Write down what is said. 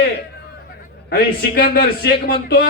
आणि सिकंदर शेख म्हणतो.